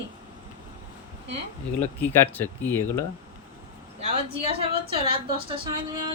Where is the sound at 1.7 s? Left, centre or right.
Centre.